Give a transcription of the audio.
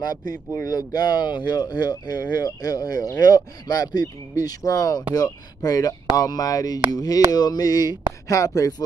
My people are gone. Help, help, help, help, help, help, help. My people be strong. Help. Pray to Almighty, you heal me. I pray for.